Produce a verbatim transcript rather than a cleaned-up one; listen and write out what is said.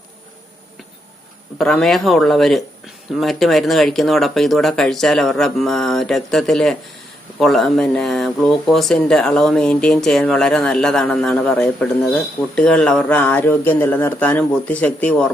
പ്രമേഹമുള്ളവർ മറ്റ് മരുന്ന് കഴിക്കുന്നതോടൊപ്പം ഇതുകൂടെ കഴിച്ചാൽ അവരുടെ രക്തത്തിലെ കൊള പിന്നെ ഗ്ലൂക്കോസിൻ്റെ അളവ് മെയിൻറ്റെയിൻ ചെയ്യാൻ വളരെ നല്ലതാണെന്നാണ് പറയപ്പെടുന്നത്. കുട്ടികളിൽ അവരുടെ ആരോഗ്യം നിലനിർത്താനും ബുദ്ധിശക്തി ഓർമ്മ.